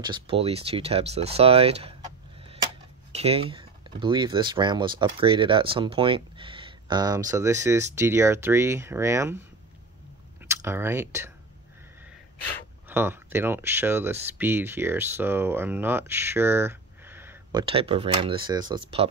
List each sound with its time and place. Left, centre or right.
0.0 s speech: centre
3.1 s speech: right
10.4 s speech: centre
12.8 s speech: centre